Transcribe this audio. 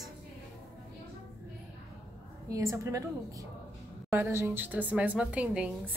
E esse é o primeiro look. Agora a gente trouxe mais uma tendência.